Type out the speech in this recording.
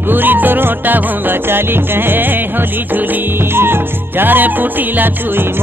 ଗୁରି ତୋର ଅଣ୍ଟା ଭଙ୍ଗା ଚାଲି କାହେ ହଲି ଝୁଲି, ଯାରେ ଫୁଟିଲା ତୁଇ।